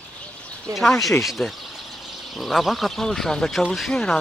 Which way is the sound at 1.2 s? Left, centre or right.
Centre.